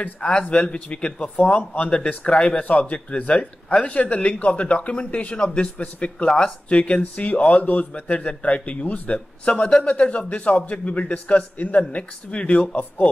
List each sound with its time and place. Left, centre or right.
0.0 s speech: left